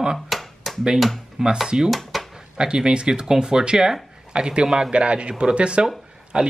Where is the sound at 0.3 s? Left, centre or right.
Centre.